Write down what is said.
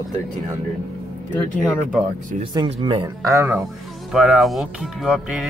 1,300. 1,300 bucks, dude. This thing's mint. I don't know, but we'll keep you updated.